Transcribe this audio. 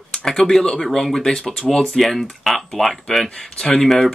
I could be a little bit wrong with this, but towards the end at Blackburn, Tony Mowbray